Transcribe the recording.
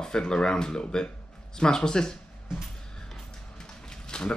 Fiddle around a little bit. Smash, what's this? And look.